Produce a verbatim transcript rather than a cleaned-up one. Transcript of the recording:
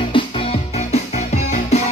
(no speech)